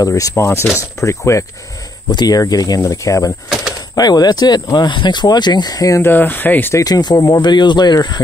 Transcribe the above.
The response is pretty quick with the air getting into the cabin. All right, well, that's it. Thanks for watching, and hey, stay tuned for more videos later.